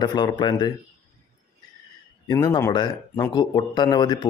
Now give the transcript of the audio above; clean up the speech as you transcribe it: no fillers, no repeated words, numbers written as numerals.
Flower plant. ഇന്ന് നമുക്ക് ഒട്ടനവധി.